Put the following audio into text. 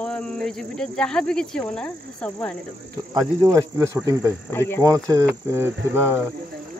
Music video ଯାହା ବି କିଛି ହଉନା, ସବୁ ଆଣିଦେବୁ। ଆଜି ଯେଉଁ ଆସିଥିଲେ ସୁଟିଂ ପାଇଁ, ଆଜି କ'ଣ ସେ ଥିଲା?